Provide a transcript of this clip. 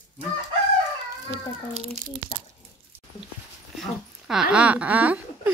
Kita.